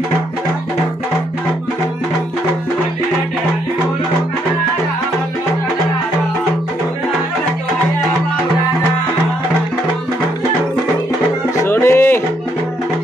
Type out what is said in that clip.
Sony.